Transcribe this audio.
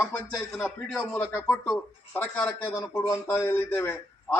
ಪಂಚಾಯತ್ನ PDO ಮೂಲಕ ಕೊಟ್ಟು ಸರ್ಕಾರಕ್ಕೆ ಅದನ್ನು ಕೊಡುವಂತ ಇದ್ದೇವೆ.